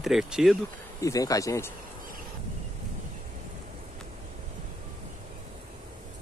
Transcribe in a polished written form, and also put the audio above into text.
Entretido e vem com a gente.